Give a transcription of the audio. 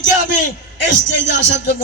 আমি স্টেজে আসার জন্য।